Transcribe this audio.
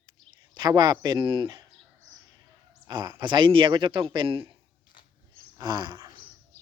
ถ้าว่าเป็น ภาษาอินเดียก็จะต้องเป็น